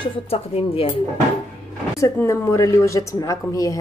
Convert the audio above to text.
شوفوا التقديم ديالها. النموره اللي وجدت معكم هي.